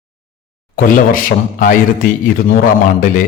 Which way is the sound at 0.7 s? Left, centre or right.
Left.